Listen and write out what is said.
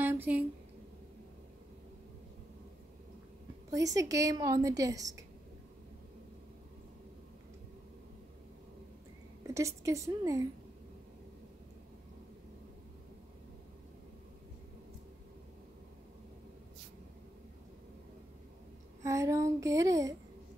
I'm seeing. Place a game on the disc. The disc is in there. I don't get it.